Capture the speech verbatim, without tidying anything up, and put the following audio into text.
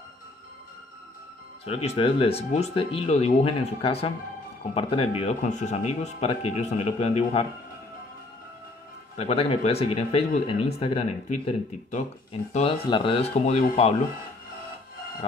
Espero que a ustedes les guste y lo dibujen en su casa. Compartan el video con sus amigos para que ellos también lo puedan dibujar. Recuerda que me puedes seguir en Facebook, en Instagram, en Twitter, en TikTok, en todas las redes como Dibupablo.